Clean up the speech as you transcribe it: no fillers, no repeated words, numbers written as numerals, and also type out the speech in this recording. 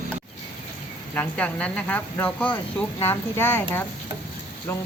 หลังจากนั้นนะครับ เราก็ชุบน้ำที่ได้ครับ ลง